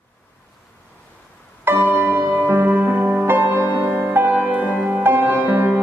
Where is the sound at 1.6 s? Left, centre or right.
Right.